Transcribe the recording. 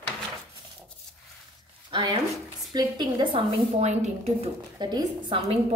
I am splitting the summing point into two. That is, summing